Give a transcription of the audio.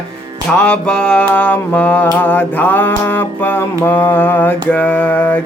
ധ പ മ ധ പ മ ഗ.